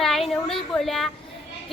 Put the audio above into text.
આવીને એવું નહીં બોલ્યા.